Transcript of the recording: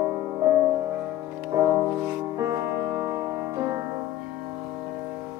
(no speech)